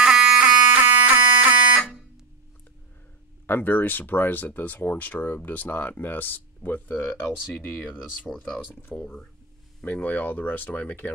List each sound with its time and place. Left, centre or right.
0.0 s music: centre
3.4 s speech: left
8.3 s speech: centre
9.0 s speech: centre
9.8 s speech: left